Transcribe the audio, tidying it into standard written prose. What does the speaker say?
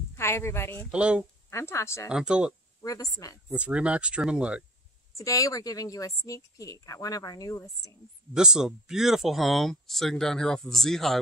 Hi, everybody. Hello. I'm Tasha. I'm Philip. We're the Smiths. With RE/MAX Trim and Lake. Today, we're giving you a sneak peek at one of our new listings. This is a beautiful home sitting down here off of Z Highway.